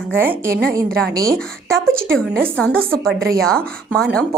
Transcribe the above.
என்ன இந்திராணி தப்பிச்சிட்டோன்னு சந்தோஷப்படுறியா? மனம்.